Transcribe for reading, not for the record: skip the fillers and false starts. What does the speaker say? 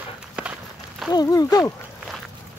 Go, Roo, go.